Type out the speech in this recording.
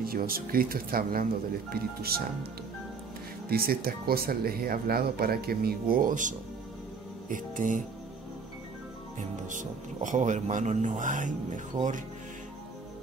Maravilloso. Cristo está hablando del Espíritu Santo. Dice, estas cosas les he hablado para que mi gozo esté en vosotros. Oh, hermano, no hay mejor.